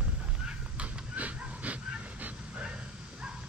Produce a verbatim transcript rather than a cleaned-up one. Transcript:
(no speech)